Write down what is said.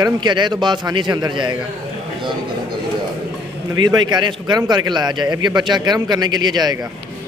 गर्म किया जाए तो बआसानी से अंदर जाएगा। नवीद भाई कह रहे हैं इसको गर्म करके लाया जाए। अब ये बच्चा गर्म करने के लिए जाएगा।